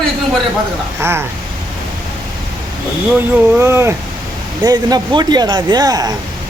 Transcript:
எடுத்துன்னு போறே பார்த்துக்கலாம். ஆ, ஐயோ ஐயோ, டேய், இது என்ன போட்டியாடா இது?